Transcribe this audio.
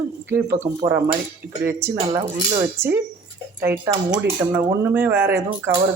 கீழ்ப்பக்கம் போகிற மாதிரி இப்படி வச்சு நல்லா உள்ளே வச்சு டைட்டாக மூடிட்டோம்னா ஒன்றுமே வேறு எதுவும் கவர்.